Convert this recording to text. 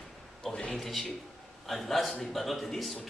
of the internship. And lastly, but not the least, we